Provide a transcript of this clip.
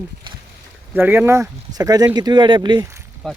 जाडग्यांना सकाळच्या किती गाडी आपली?